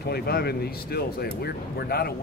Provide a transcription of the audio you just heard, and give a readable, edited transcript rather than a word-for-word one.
25, and he's still saying we're not a